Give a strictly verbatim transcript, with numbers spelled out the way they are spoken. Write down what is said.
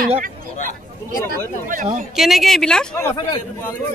কেনেকে এইবিলাক?